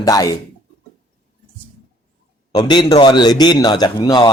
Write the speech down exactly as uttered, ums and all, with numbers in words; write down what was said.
ได ผมดิ้นรนหรือดิ้นออกจากนอน